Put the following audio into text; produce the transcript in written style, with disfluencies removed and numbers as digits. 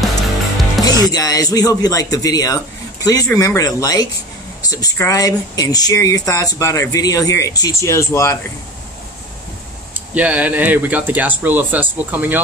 Hey you guys, we hope you liked the video. Please remember to like, subscribe, and share your thoughts about our video here at Chiccio's Water. Yeah, and hey, we got the Gasparilla Festival coming up.